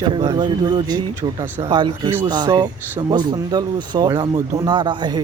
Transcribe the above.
February रोजी एक छोटासा पालखी उत्सव रस्ता आहे. समोरून व संदल उत्सव फळामधून होणार आहे.